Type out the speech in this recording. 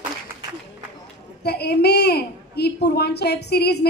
तो एमे ई Purvanchal web series में।